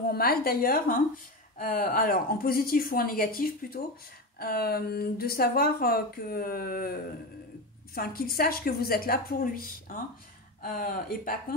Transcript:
En mal d'ailleurs, hein, alors en positif ou en négatif plutôt, de savoir qu'il sache que vous êtes là pour lui, hein, et pas contre.